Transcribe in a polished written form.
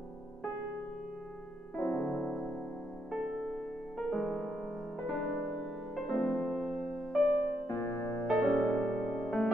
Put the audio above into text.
(no speech)